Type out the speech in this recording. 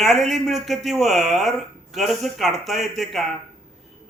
मिळालेली मिळकतीवर कर्ज काढता येते का?